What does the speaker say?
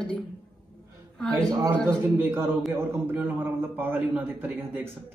8-10 दिन बेकार हो गए और कंपनी वाले हमारा मतलब पागल ही बना दिया एक तरीके से, देख सकते।